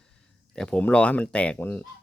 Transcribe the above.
แต่ผมรอให้มันแตกมัน